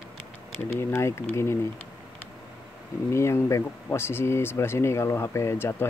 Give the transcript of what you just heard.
Jadi naik begini nih. Ini yang bengkok posisi sebelah sini kalau HP jatuh.